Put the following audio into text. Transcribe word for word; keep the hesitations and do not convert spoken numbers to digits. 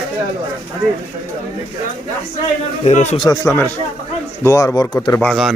এই রসুল ইসলামের দোয়ার বরকতের বাগান।